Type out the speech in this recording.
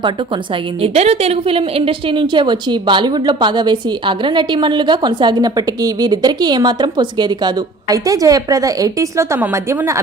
పాటు కొనసాగింది. ఇద్దరు తెలుగు ఫిలిం ఇండస్ట్రీ నుంచే వచ్చి బాలీవుడ్ లో పాగా వేసి అగ్ర నటీమణులుగా కొనసాగినప్పటికీ వీరిద్దరికీ ఏమాత్రం పొసిగేది కాదు. అయితే జయప్రద 80s లో తమ మధ్య ఉన్న